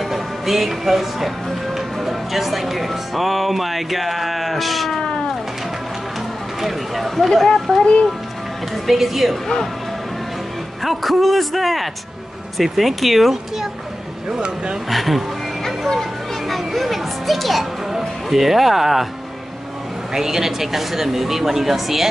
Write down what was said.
Big poster. Just like yours. Oh my gosh. Wow. There we go. Look at that, buddy. It's as big as you. How cool is that? Say thank you. Thank you. You're welcome. I'm going to put it in my room and stick it. Yeah. Are you going to take them to the movie when you go see it?